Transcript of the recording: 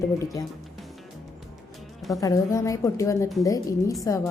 പൊട്ടിക്കാം. അപ്പോൾ കടുകൊക്കെ നന്നായി പൊട്ടി വന്നിട്ടുണ്ട്. ഇനി.